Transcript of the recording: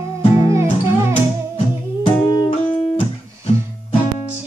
What